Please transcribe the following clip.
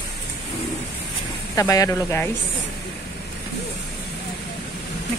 Kita bayar dulu guys. Ini.